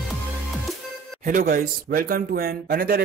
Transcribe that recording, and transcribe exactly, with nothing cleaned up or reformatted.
Hello guys, welcome to an another.